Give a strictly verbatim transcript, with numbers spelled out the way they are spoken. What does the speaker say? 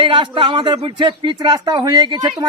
এই রাস্তা আমাদের বলছে পিচ রাস্তা হয়ে গেছে তোমার।